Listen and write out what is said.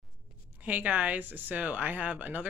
Hey guys, so I have another